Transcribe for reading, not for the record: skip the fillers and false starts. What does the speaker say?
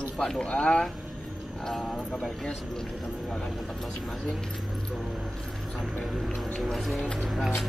Lupa doa, alangkah baiknya sebelum kita meninggalkan tempat masing-masing untuk sampai di rumah masing-masing kita.